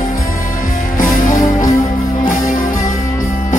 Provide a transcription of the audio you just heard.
(no speech)